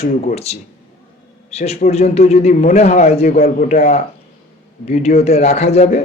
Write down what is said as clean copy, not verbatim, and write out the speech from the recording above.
শুরু করছি। শেষ পর্যন্ত যদি মনে হয় যে গল্পটা ভিডিওতে রাখা যাবে।